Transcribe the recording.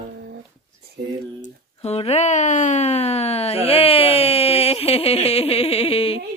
Til. Hurra! Yay!